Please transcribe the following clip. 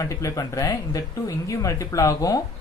Multiply பண்றேன். இந்த 2 இங்கேயும் மல்டிப்ளை ஆகும்.